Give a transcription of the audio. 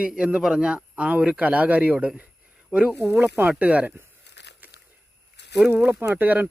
എന്ന് പറഞ്ഞ ആ ഒരു കലാകാരിയോട് ഒരു ഊളപ്പാട്ടുകാരൻ.